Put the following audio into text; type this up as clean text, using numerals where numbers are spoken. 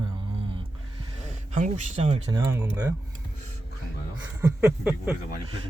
한국 시장을 겨냥한 건가요? 그런가요? 미국에서 많이 팔.